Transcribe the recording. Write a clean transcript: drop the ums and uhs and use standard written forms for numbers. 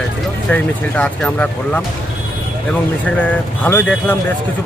হয়েছিল, সেই মিছিলটা আজকে আমরা করলাম এবং মিছিলে ভালোই দেখলাম, বেশ কিছু।